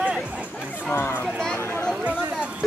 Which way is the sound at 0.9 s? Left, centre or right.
Left.